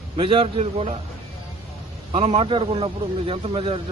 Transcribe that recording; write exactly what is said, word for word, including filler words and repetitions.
మెజారిటీలు కూడా మనం మాట్లాడుకున్నప్పుడు మీకు ఎంత మెజారిటీ.